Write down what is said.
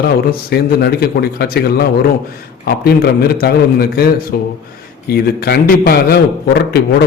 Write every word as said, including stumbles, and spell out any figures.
அவரும் சேர்ந்து நடிக்கக்கூடிய காட்சிகள்லாம் வரும் அப்படின்ற மாரி தகவல் இருக்கு. ஸோ இது கண்டிப்பாக புரட்டி போட.